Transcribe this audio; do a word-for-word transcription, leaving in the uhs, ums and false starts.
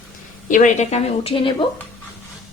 এবার এটাকে আমি উঠিয়ে নেব।